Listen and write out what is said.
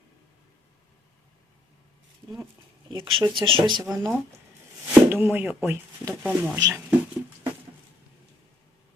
Ну, якщо це щось воно, думаю, ой, допоможе.